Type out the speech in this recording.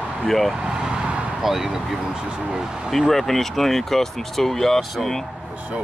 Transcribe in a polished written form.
Yeah. Probably end up giving them shits away. He repping the Stream Customs too, y'all see him. For sure.